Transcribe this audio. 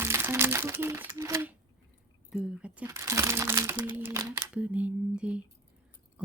알고 계신데 누가 착한 앤지 나쁜 앤지.